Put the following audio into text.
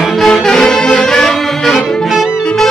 (no speech)